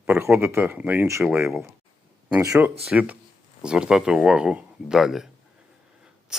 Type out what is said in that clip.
Переходите на інший level. На що слід звертати увагу далі?